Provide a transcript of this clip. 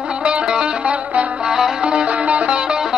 (no speech)